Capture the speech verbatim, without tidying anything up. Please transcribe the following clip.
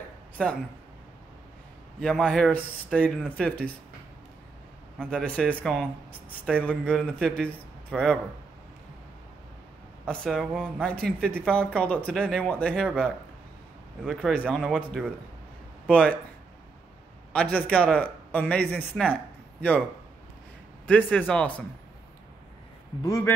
What's happening? Yeah, my hair stayed in the fifties. My daddy said it's gonna stay looking good in the fifties forever. I said, well, nineteen fifty-five called up today and they want their hair back. It looked crazy. I don't know what to do with it. But I just got an amazing snack. Yo, this is awesome. Blueberry.